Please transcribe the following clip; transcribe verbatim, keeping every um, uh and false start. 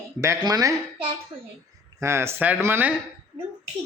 Back মানে? পেছনে। হ্যাঁ, স্যাড মানে? দুঃখী।